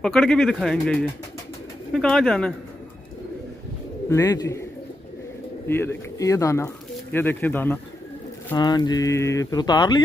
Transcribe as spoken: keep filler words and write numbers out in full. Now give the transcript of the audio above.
पकड़ के भी दिखाएंगे। ये इसने कहाँ जाना है? ले जी, ये देखें, ये दाना, ये देखें दाना। हाँ जी, फिर उतार लिया।